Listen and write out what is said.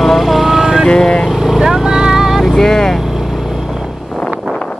Sige. Salamat. Sige.